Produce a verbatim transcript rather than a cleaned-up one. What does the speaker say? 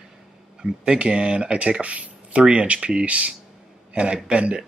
I'm thinking I take a three inch piece and I bend it.